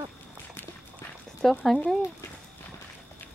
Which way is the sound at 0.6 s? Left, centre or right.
Left.